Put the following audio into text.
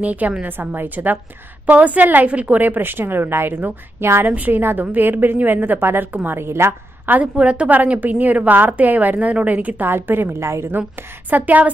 അഭിനയിക്കാമെന്ന് സമ്മതിച്ചത്. Personal ലൈഫിൽ കുറെ പ്രശ്നങ്ങളുണ്ടായിരുന്നു. ഞാനും ശ്രീനാഥും വേർപിരിഞ്ഞു എന്നത് പലർക്കും അറിയില്ല. അത് പുറത്തു പറഞ്ഞ് പിന്നെ ഒരു വാർത്തയായി വരുന്നതിനോട് എനിക്ക് താല്പര്യമില്ലായിരുന്നു. സത്യാവസ്ഥ.